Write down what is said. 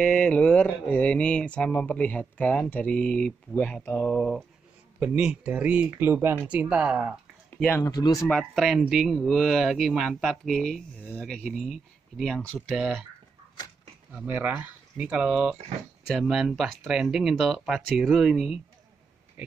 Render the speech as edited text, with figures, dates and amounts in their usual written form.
Lur, ya ini saya memperlihatkan dari buah atau benih dari gelombang cinta yang dulu sempat trending. Wah, ini mantap ki. Ya, kayak gini. Ini yang sudah merah. Ini kalau zaman pas trending untuk Pajero ini kayak.